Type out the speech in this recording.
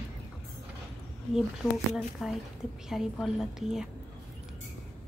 ये blue colour का है, कितनी प्यारी बॉल लग रही है।